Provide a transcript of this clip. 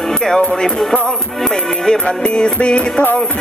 แก้วริมคลองไม่มีบลันดีสีทอง